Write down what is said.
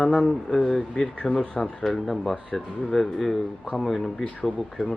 Bir kömür santralinden bahsediliyor ve kamuoyunun birçoğu bu kömür